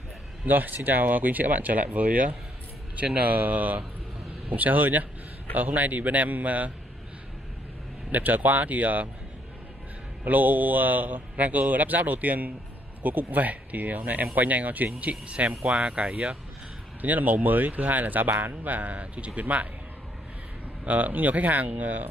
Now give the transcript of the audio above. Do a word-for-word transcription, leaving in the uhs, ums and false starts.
Rồi, xin chào quý anh chị các bạn trở lại với channel Hùng Xe Hơi nhé. À, hôm nay thì bên em đẹp trời quá thì lô Ranger lắp ráp đầu tiên cuối cùng về. Thì hôm nay em quay nhanh cho chị anh chị xem qua cái thứ nhất là màu mới, thứ hai là giá bán và chương trình khuyến mại. À, nhiều khách hàng.